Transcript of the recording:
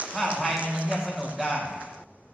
ผ้าไทยมันถึงจะสนุกได้